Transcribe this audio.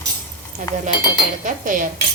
हा झाला आपला तडका तयार.